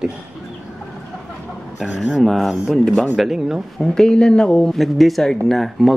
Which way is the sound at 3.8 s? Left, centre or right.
Centre.